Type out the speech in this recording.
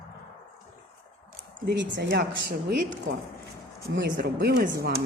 Дивіться, як швидко ми зробили з вами.